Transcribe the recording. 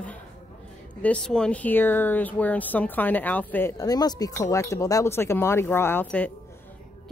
This one here is wearing some kind of outfit. They must be collectible. That looks like a Mardi Gras outfit.